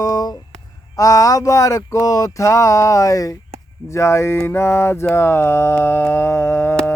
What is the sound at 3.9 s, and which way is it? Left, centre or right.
Speech, left.